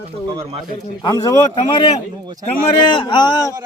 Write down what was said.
આમ જુઓ, તમારે આ.